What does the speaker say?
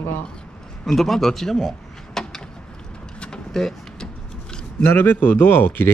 が。まあどっちでも。で、なるべくドアをきれ